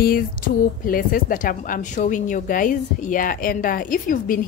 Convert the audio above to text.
These two places that I'm showing you guys. Yeah, and if you've been